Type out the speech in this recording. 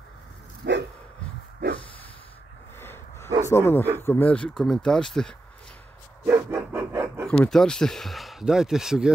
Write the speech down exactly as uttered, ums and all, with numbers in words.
Slobodno komentarite, komentarišite, dajte sugestije.